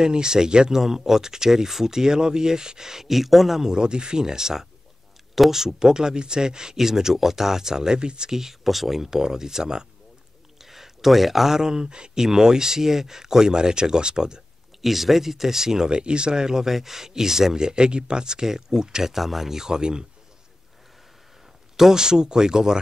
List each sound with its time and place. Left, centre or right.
0.0 s speech: right
0.7 s speech: centre
3.6 s speech: right
5.3 s speech: centre; by 8.3 s right
8.3 s speech: centre
9.1 s speech: centre
10.6 s a sound: centre
11.7 s speech: right
12.2 s speech: centre
14.8 s speech: centre
15.9 s speech: right
19.1 s speech: centre; by 20.1 s right
21.9 s speech: right